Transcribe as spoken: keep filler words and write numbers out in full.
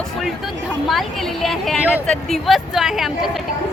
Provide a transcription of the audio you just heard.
फुल to धमाल केलेली आहे आणि आजचा दिवस जो आहे आमच्यासाठी खूप.